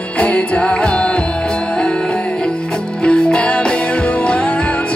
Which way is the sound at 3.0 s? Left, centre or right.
Centre.